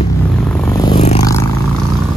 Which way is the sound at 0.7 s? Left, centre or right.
Centre.